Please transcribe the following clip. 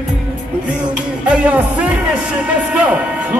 Hey, y'all, sing this shit. Let's go.